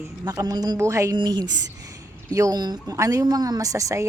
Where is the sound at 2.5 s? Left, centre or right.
Right.